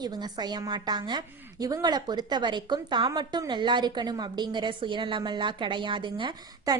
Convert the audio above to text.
இவங்க செய்ய மாட்டாங்க. இவங்களை பொறுத்த வரைக்கும் தான் மட்டும் நல்லா இருக்கணும் அப்படிங்கிற சுயநலமெல்லாம் கிடையாதுங்க. தன்